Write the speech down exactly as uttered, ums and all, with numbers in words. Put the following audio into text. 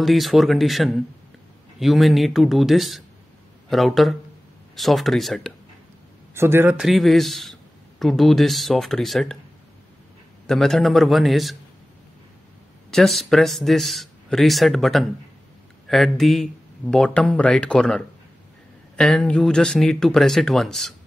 These four conditions, you may need to do this router soft reset. So there are three ways to do this soft reset. The method number one is just press this reset button at the bottom right corner and you just need to press it once.